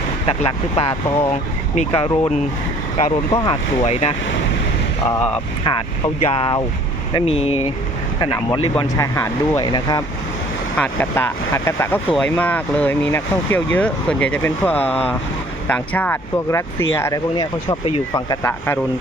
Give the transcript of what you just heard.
หลักๆคือป่าตอง มีการนการนก็หาดสวยนะ หาดเขายาว และมีสนามวอลเลย์บอลชายหาดด้วยนะครับ หาดกะตะ หาดกะตะก็สวยมากเลย มีนักท่องเที่ยวเยอะ ส่วนใหญ่จะเป็นพวก ต่างชาติ พวกรัสเซียอะไรพวกเนี้ยเขาชอบไปอยู่ฝั่งกะตะการน